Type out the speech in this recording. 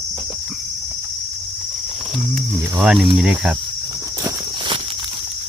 เดี๋ยวอ้อหนึ่งอยู่เลยครับ